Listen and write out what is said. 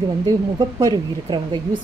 இது வந்து முகப்பரு இருக்கிறவங்க யூஸ்.